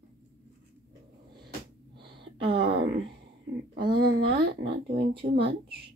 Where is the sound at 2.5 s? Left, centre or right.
Right.